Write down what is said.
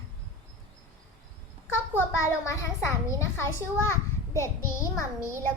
ครอบครัวปลาโลมาทั้งสามนี้นะคะ ชื่อว่า Daddy มัมมี่แล้ว